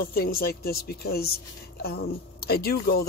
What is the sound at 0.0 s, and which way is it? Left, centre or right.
Speech, left.